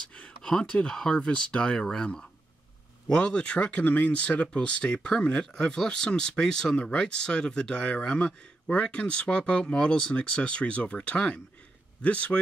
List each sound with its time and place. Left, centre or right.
0.4 s speech: centre